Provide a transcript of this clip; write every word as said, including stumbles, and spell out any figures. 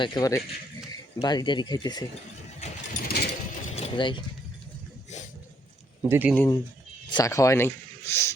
একেবারে বাড়ি টাড়ি খাইতেছে। যাই, দুই তিন দিন চা খাওয়াই নাই।